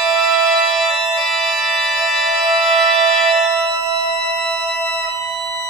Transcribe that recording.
(no speech)